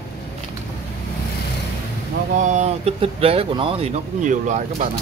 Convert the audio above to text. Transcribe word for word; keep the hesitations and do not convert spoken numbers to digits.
Nó có kích thích rễ của nó thì nó cũng nhiều loại các bạn ạ.